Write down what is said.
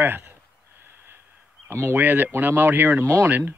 Breath. I'm aware that when I'm out here in the morning,